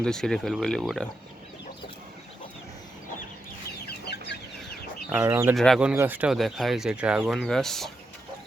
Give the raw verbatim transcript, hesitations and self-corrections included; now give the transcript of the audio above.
ছিঁড়ে ফেলবো লেবুটা। আর আমাদের ড্রাগন গাছটাও দেখায় যে ড্রাগন গাছ।